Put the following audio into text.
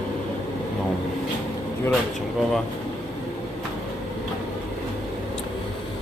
No, dziura wyciągowa.